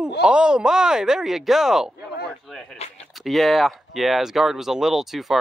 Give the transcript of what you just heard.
Oh my, there you go. Unfortunately, I hit his hand. Yeah, his guard was a little too far.